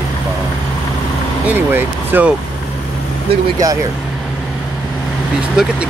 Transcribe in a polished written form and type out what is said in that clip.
Anyway, so look what we got here. If you look at the